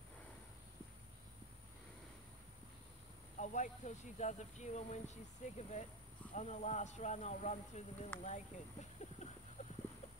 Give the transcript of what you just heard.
I'll wait till she does a few, and when she's sick of it, on the last run I'll run through the middle naked.